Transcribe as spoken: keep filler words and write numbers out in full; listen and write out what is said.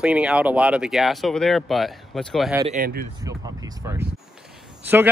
Cleaning out a lot of the gas over there, but let's go ahead and do this fuel pump piece first. So guys,